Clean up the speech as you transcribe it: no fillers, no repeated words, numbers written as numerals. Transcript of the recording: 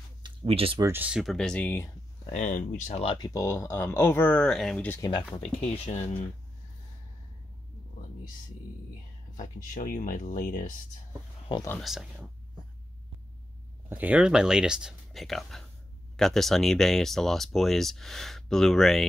We just were just super busy, and we just had a lot of people over, and we just came back from vacation. Let me see if I can show you my latest. Hold on a second. Okay, here's my latest pickup. Got this on eBay. It's the Lost Boys Blu-ray.